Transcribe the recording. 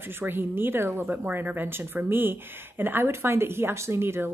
Where he needed a little bit more intervention from me. And I would find that he actually needed a